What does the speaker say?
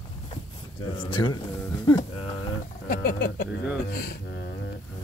It's tuna. There he goes.